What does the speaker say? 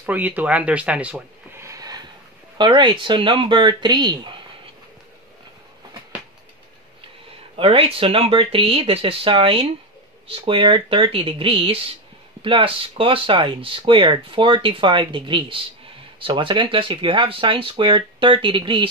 For you to understand this one. Alright, so number 3. Alright, so number 3, this is sine squared 30 degrees plus cosine squared 45 degrees. So once again, class, if you have sine squared 30 degrees,